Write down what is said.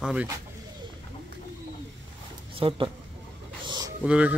हाँ भाई, सेट है। उधर।